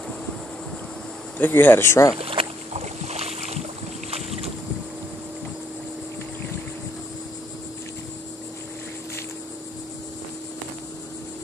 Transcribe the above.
I think you had a shrimp.